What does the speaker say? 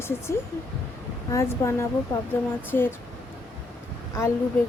এসেছি। আজ বানাবো পাবদা মাছের আলু।